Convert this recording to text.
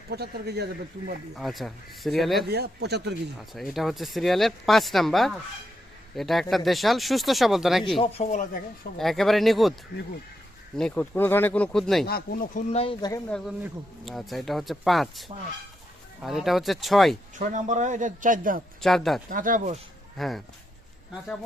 75 KG আসবে তুম্বা দিয়ে। আচ্ছা, সিরিয়ালের দিয়ে 75 কেজি। আচ্ছা, এটা হচ্ছে সিরিয়ালের 5 নাম্বার। এটা একটা দেশাল, সুস্থ সবল তো নাকি? সব সবল আছে, দেখেন সব। একেবারে নিখুঁত। নিখুঁত। নিখুঁত, কোনো ধরনের কোনো খুঁত নেই? না, কোনো খুন নাই, দেখেন একদম নিখুঁত। আচ্ছা, এটা হচ্ছে 5। 5। আর এটা হচ্ছে 6। 6 নাম্বার, এটা 4 দাঁত। 4 দাঁত। কাঁচা বস। হ্যাঁ। কাঁচা।